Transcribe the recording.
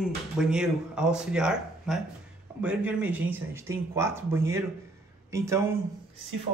Um banheiro auxiliar, né? Um banheiro de emergência, a gente tem 4 banheiros, então se